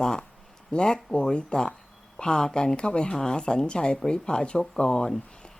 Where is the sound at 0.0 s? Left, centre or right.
Centre.